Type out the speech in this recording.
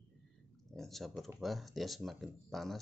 Lensa berubah, dia semakin panas.